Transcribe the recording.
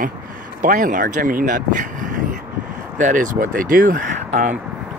By and large, I mean, that is what they do.